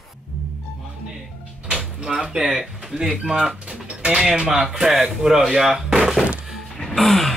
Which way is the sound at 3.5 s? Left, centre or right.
Right.